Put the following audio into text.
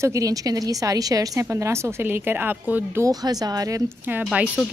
की रेंज के अंदर ये सारी शर्ट्स हैं, 1500 से लेकर आपको 2000 2200 की।